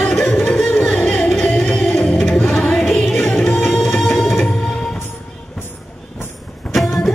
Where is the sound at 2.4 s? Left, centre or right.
Left.